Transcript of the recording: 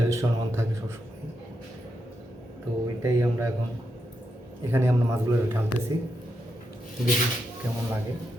On থাকে সবসময়। তো এটাই আমরা এখন এখানে আমরা মাছগুলো ঢালতেছি, দেখি কেমন লাগে।